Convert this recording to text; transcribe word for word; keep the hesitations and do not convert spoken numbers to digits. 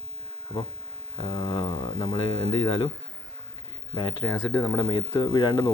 അപ്പം നമ്മൾ എന്ത് ചെയ്താലും ബാറ്ററി ആസിഡ് നമ്മുടെ മേത്ത് വീഴാണ്ട്.